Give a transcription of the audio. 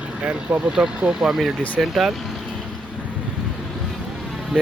And Kapotaksha community centre.